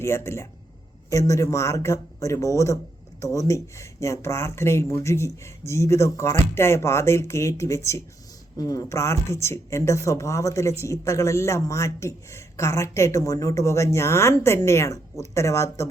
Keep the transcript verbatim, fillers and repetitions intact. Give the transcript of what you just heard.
കഴിയത്തില്ല എന്നൊരു മാർഗം, ഒരു ബോധം തോന്നി. ഞാൻ പ്രാർത്ഥനയിൽ മുഴുകി ജീവിതം കറക്റ്റായ പാതയിൽ കയറ്റി വെച്ച് പ്രാർത്ഥിച്ച് എൻ്റെ സ്വഭാവത്തിലെ ചീത്തകളെല്ലാം മാറ്റി കറക്റ്റായിട്ട് മുന്നോട്ട് പോകാൻ ഞാൻ തന്നെയാണ് ഉത്തരവാദിത്വം.